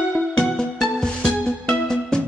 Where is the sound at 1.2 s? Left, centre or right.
Centre.